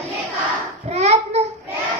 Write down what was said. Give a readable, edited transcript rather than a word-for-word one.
प्रयत्न।